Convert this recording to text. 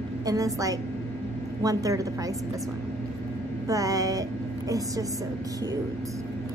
And it's like 1/3 of the price of this one. But it's just so cute.